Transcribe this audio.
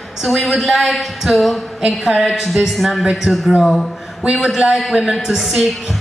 So we would like to encourage this number to grow. We would like women to seek.